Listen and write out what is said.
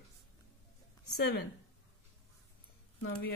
7. Now we